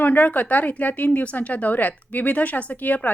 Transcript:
मंडळ कतार इथल्या 3 दिवसांच्या दौऱ्यात विविध शासकीय.